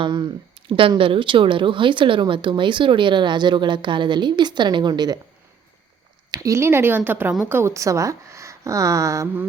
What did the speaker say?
ಗಂಗರು, ಚೋಳರು, ಹೊಯ್ಸಳರು ಮತ್ತು ಮೈಸೂರು ಒಡೆಯರ ರಾಜರುಗಳ ಕಾಲದಲ್ಲಿ ವಿಸ್ತರಣೆಗೊಂಡಿದೆ. ಇಲ್ಲಿ ನಡೆಯುವಂಥ ಪ್ರಮುಖ ಉತ್ಸವ.